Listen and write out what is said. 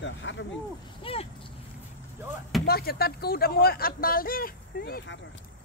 ហាត់ នេះបោះចតិតគូតមួយអត់ដល់ទេ។ ហាត់។